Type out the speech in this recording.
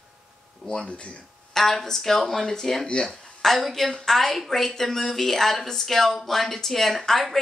1 to 10. Out of a scale of 1 to 10? Yeah. I rate the movie out of a scale of 1 to 10. I